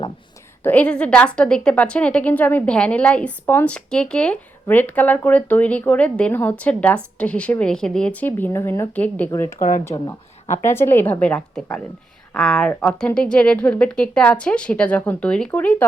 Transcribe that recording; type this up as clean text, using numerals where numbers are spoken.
তো এই যে ডাস্টটা দেখতে পাচ্ছেন, এটা কিন্তু আমি ভ্যানিলা স্পঞ্জ কেকে রেড কালার করে তৈরি করে দেন হচ্ছে ডাস্ট হিসেবে রেখে দিয়েছি ভিন্ন ভিন্ন কেক ডেকোরেট করার জন্য। আপনারা চাইলে এভাবে রাখতে পারেন। আর অথেন্টিক যে রেড ভেলভেট কেকটা আছে সেটা যখন তৈরি করি।